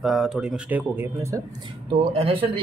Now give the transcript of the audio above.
थोड़ी मिस्टेक हो गई अपने से। तो एनेशन।